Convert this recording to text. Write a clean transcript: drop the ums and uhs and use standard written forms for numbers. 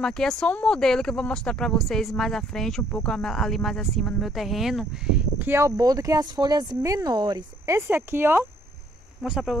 Aqui é só um modelo que eu vou mostrar pra vocês mais à frente, um pouco ali mais acima no meu terreno, que é o boldo, que é as folhas menores. Esse aqui, ó, vou mostrar pra